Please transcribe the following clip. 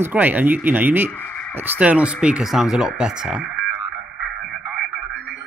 Great, and you know, you need external speaker sounds a lot better.